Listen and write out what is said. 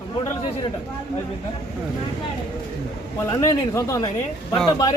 ఫోటోలు చేసిరట. వాళ్ళ అన్నయ్య, నేను సొంత అన్నయ్యని, భర్త భార్య.